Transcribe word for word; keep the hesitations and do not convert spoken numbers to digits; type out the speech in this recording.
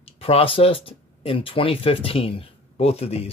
Processed in twenty fifteen, both of these.